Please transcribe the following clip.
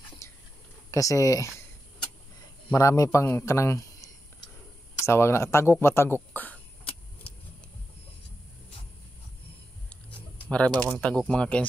Kasi marami pang kanang sawag na tagok ba tagok. Marami pang tagok mga.